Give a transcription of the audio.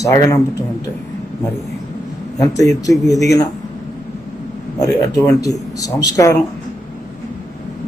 సాగనంపటం అంటే మరి ఎంత ఎత్తుకు ఎదిగినా మరి అటువంటి సంస్కారం.